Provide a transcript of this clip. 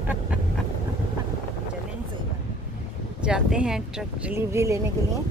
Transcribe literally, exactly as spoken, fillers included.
चलें, सही बात, जाते हैं ट्रक डिलीवरी लेने के लिए।